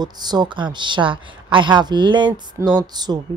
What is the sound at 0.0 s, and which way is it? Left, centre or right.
Speech, centre.